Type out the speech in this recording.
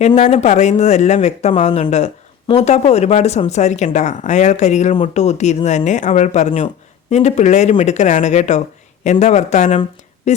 എന്നാലും പറയുന്നതെല്ലാം വ്യക്തമാവുന്നുണ്ട്. മൂത്താപ്പ ഒരുപാട് സംസാരിക്കണ്ട. അയാൾക്കരികിൽ മുട്ടുകുത്തിയിരുന്ന് തന്നെ അവൾ പറഞ്ഞു. നിന്റെ പിള്ളേര് മിടുക്കനാണ് കേട്ടോ. എന്താ വർത്താനം?